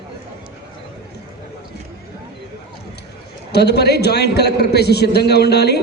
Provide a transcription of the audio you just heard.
తదుపరి joint collector పేషి సిద్ధంగా ఉండాలి.